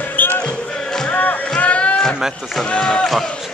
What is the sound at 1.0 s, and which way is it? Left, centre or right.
Music, left.